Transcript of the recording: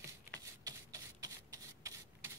(no speech)